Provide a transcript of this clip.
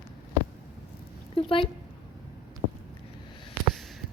ขึ้นไป